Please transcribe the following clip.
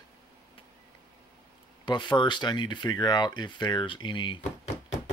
But first, I need to figure out if there's any.